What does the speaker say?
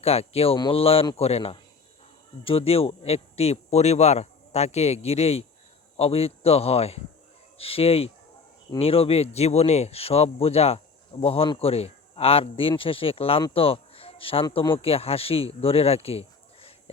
কেউ মূল্যায়ন করে না। যদিও একটি পরিবার তাকে ঘিরেই অবহিত হয়। সেই নীরবে জীবনে সব বোঝা বহন করে, আর দিন শেষে ক্লান্ত শান্ত মুখে হাসি ধরে রাখে।